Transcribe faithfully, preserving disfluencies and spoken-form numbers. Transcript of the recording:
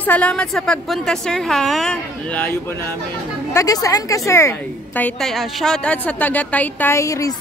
Salamat sa pagpunta, sir, ha. Ang layo pa namin. Taga saan ka, sir? Taytay. Ah, shout out sa taga Taytay, Rizal.